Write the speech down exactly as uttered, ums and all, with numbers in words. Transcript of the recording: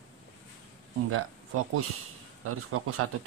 Enggak fokus, harus fokus satu.